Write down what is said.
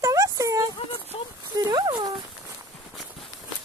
Var söt. Bra.